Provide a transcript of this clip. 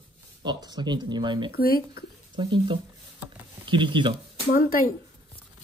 あ、トサキント2枚目。グエッグ。トサキント。キリキザン。マンタイン。